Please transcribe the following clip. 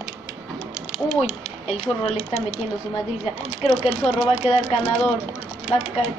Uy, el zorro le está metiendo su madriza. Creo que el zorro va a quedar ganador. Va a